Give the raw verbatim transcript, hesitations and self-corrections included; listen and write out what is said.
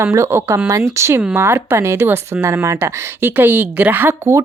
ఒక మంచి మార్పు అనేది వస్తుందన్నమాట. ఇక ఈ గ్రహ.